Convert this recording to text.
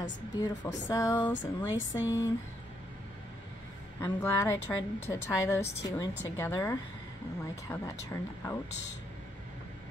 Has beautiful cells and lacing. I'm glad I tried to tie those two in together. I like how that turned out.